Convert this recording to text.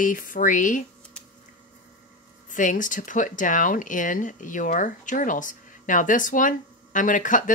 Free things to put down in your journals. Now this one, I'm going to cut this.